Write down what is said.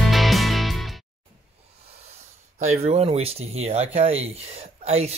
Hey everyone, Westy here. Okay, A.